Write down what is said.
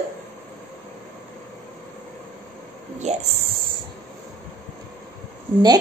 Yes. Next.